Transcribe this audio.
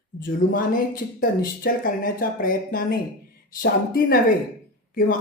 जुलुमाने चित्त निश्चल करण्याच्या प्रयत्नाने शांती नव्हे किंवा.